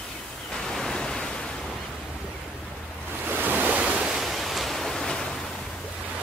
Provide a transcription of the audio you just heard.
(no speech)